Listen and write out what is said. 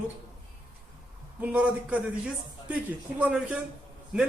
Bunlara dikkat edeceğiz. Peki kullanırken